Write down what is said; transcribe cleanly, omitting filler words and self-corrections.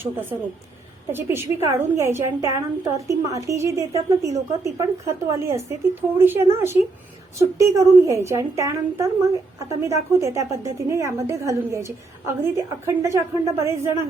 छोटंसं रोप. त्याची पिशवी काढून घ्यायची आणि त्यानंतर ती माती जी देतात ना ती लोक, ती पण खतवाली असते, ती थोडीशी ना अशी सुट्टी करून घ्यायची आणि त्यानंतर मग आता मी दाखवते त्या पद्धतीने यामध्ये घालून घ्यायची. अगदी ते अखंडच्या अखंड बरेच जण.